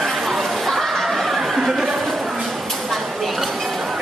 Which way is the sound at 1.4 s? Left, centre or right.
Centre.